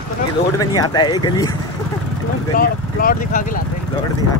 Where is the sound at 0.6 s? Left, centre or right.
Centre.